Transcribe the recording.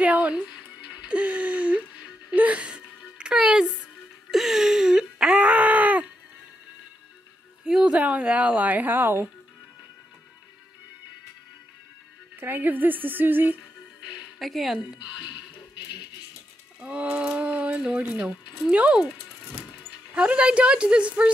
Down. Chris! Ah! Heal down ally, how? Can I give this to Susie? I can. Oh, lordy, no. No! How did I dodge this for